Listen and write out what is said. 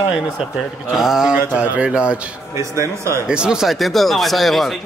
Sai, né? Você aperta que tira. Ah, tá, é verdade. Esse daí não sai. Esse não sai, tenta sair agora.